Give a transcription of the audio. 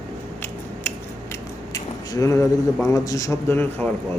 সেখানে যা দেখি যে বাংলাদেশের সব ধরনের খাবার পাওয়া।